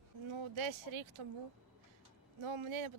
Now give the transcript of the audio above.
Ну, десь рік тому. Ну, мені не